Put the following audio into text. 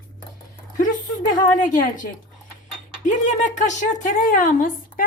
Pürüzsüz bir hale gelecek. Bir yemek kaşığı tereyağımız.